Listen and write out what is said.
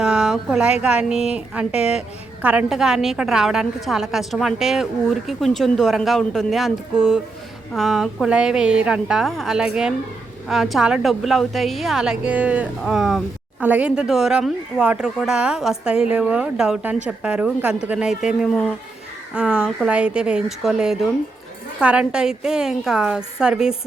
కుళాయి కానీ అంటే కరెంటు కానీ ఇక్కడ రావడానికి చాలా కష్టం. అంటే ఊరికి కొంచెం దూరంగా ఉంటుంది, అందుకు కుళాయి వేయరంట. అలాగే చాలా డబ్బులు అవుతాయి. అలాగే ఇంత దూరం వాటర్ కూడా వస్తాయి లేవో డౌట్ అని చెప్పారు. ఇంక అందుకని అయితే మేము కుళాయి అయితే వేయించుకోలేదు. కరెంట్ అయితే ఇంకా సర్వీస్.